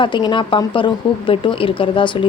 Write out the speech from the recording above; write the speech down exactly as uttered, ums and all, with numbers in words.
பார்த்தீங்கன்னா பம்பரும் ஹூக் பெட்டும் இருக்கிறதா சொல்லி.